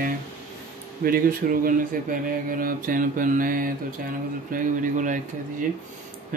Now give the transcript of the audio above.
Video को शुरू करने से पहले अगर आप चैनल पर नए हैं तो चैनल को सब्सक्राइब, वीडियो को लाइक कर दीजिए।